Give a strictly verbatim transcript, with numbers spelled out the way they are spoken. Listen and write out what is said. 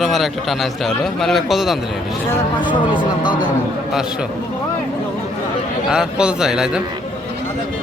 আমার একটা টানা হলো, মানে ভাই কত দাম দিলেন এটা? পাঁচশো বলেছিলাম, তাও দেয় না। পাঁচশো। আর কত চাই লাইদাম?